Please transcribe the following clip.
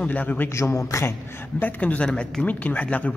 De la rubrique je m'entraîne. من بعد كندوز أنا مع التلميذ، كاين واحد la.